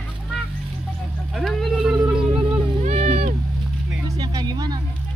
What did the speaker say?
Terus yang kayak gimana?